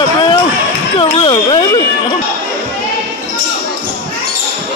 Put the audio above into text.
Bill. Good real, baby.